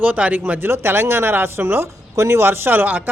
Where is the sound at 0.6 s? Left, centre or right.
Right.